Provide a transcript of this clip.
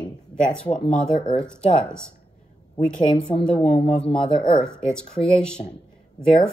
That's what Mother Earth does. We came from the womb of Mother Earth. It's creation.